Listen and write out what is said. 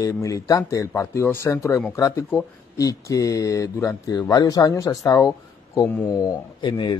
Militante del Partido Centro Democrático y que durante varios años ha estado como en el